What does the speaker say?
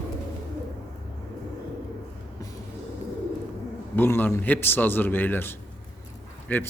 Bunların hepsi hazır beyler. Hepsi.